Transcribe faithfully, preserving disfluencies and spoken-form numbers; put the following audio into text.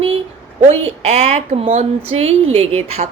ওই এক মন্ত্রেই লেগে থাকো।